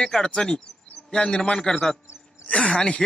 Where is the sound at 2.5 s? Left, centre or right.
Left.